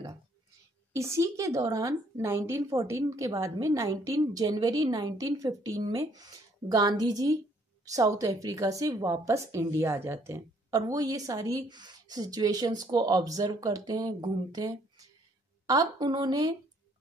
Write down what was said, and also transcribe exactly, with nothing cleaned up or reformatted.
इसी के दौरान नाइनटीन फोर्टीन के बाद में उन्नीस जनवरी नाइनटीन फिफ्टीन में गांधी जी साउथ अफ्रीका से वापस इंडिया आ जाते हैं और वो ये सारी सिचुएशंस को ऑब्जर्व करते हैं, घूमते हैं। अब उन्होंने।